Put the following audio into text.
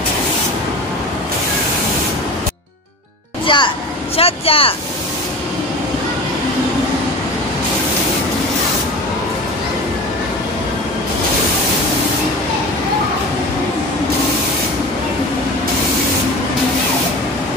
しゃっちゃん。